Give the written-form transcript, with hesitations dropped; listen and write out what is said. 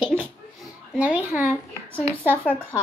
And then we have some stuff for